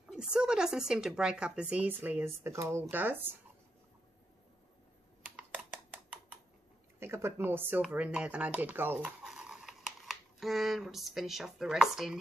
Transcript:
Silver doesn't seem to break up as easily as the gold does. I think I put more silver in there than I did gold. And we'll just finish off the rest in